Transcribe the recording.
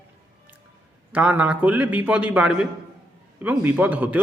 তা না করলে বিপদই বাড়বে এবং বিপদ হতেও।